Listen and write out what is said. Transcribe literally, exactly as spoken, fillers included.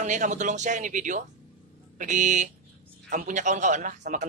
Ni kamu tolong share ini video pergi kamu punya kawan-kawan lah sama.